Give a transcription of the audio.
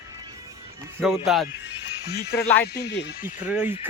गवतात. इकडे लाइटिंग आहे, इकडे.